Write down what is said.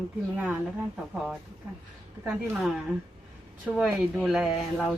ทีมงานและท่านสพทุกท่านทุกท่านที่มา ช่วยดูแลเรา